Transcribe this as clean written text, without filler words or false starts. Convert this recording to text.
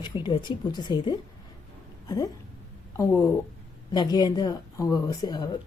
லக்ஷ்மிகிட்ட வச்சு பூஜை செய்து அதை அவங்க நகையை வந்து அவங்க.